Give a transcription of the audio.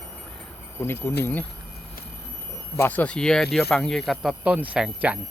Kuning-kuning ni. Bahaso Sie dio panggil kato ต้นแสงจันทร์.